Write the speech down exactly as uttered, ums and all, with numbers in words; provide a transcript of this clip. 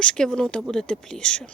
Трошки воно то буде тепліше.